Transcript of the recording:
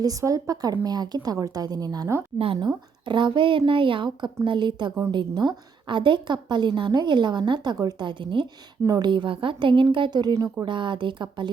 ಇಲ್ಲಿ ಸ್ವಲ್ಪ ಕಡಿಮೆಯಾಗಿ ತಗೊಳ್ತಾ ಇದ್ದೀನಿ ನಾನು. ರವೆಯನ್ನು ಯಾವ ಕಪ್ನಲ್ಲಿ ತಗೊಂಡಿದ್ನೋ ಅದೇ ಕಪ್ಪಲ್ಲಿ ನಾನು ಎಲ್ಲವನ್ನು ತಗೊಳ್ತಾ ಇದ್ದೀನಿ. ನೋಡಿ, ಇವಾಗ ತೆಂಗಿನಕಾಯಿ ತುರಿನೂ ಕೂಡ ಅದೇ ಕಪ್ಪಲ್ಲಿ.